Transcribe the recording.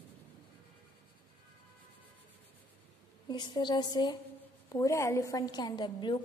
इस तरह से पूरे एलिफेंट के अंदर ब्लू।